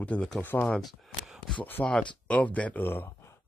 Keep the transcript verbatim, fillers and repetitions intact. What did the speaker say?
Within the confines of that uh.